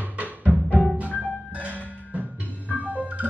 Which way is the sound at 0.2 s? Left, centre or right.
Right.